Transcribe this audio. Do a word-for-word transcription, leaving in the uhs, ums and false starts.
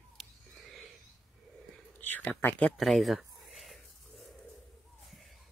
Deixa eu catar aqui atrás, ó.